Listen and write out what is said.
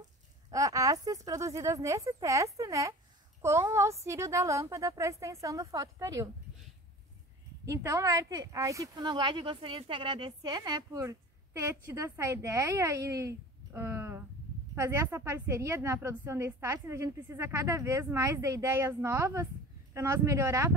Hastes produzidas nesse teste, né, com o auxílio da lâmpada para a extensão do fotoperíodo. Então, Laerte, a equipe Fenoglide gostaria de te agradecer, né, por ter tido essa ideia e fazer essa parceria na produção de Startens. A gente precisa cada vez mais de ideias novas para nós melhorar.